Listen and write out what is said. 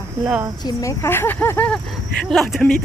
เหรอ ชิมไหมคะ เราจะมี